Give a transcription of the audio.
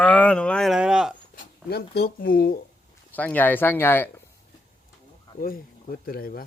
น้ำลายไหลละ น้ำตกหมู ช่างใหญ่ ช่างใหญ่ โอ้ย กดตัวใดวะ